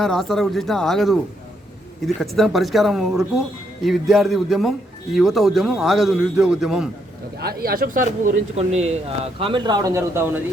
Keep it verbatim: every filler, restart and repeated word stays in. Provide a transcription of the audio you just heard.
రాస్తారోకో చేసినా ఆగదు. ఇది ఖచ్చితంగా పరిష్కారం వరకు ఈ విద్యార్థి ఉద్యమం, ఈ యువత ఉద్యమం ఆగదు, నిరుద్యోగ ఉద్యమం. ఓకే. ఆ, ఈ అశోక్ సార్ గురించి కొన్ని కామెంట్ రావడం జరుగుతూ ఉన్నది.